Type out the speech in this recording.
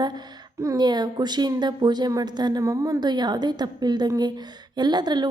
ಖುಷಿಯಿಂದ ಪೂಜೆ ಮಾಡ್ತಾ ನಮ್ಮಮ್ಮಂದು ಯಾವುದೇ ತಪ್ಪಿಲ್ದಂಗೆ ಎಲ್ಲದರಲ್ಲೂ.